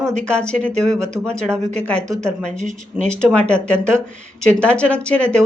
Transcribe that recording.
અધિકાર છે અને તેઓએ વધુમાં જણાવ્યું કે કાયદો ધર્મનિષ્ઠ માટે અત્યંત ચિંતાજનક છે અને તેઓ.